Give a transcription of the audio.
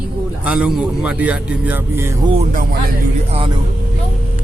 အားလုံးကိုအမှတ်တရတင်ပြပြီးရင်ဟိုးနောက်မှလည်းလူတွေအားလုံး။